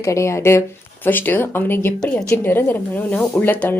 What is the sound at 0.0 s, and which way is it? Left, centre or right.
Speech, left.